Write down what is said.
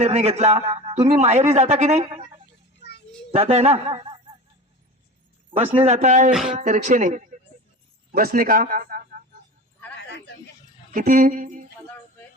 निर्णय घेतला. तुम्ही माहेरी जाता की नाही? जाताय ना? बसने जाताय का रिक्षेने? बसने का? किती?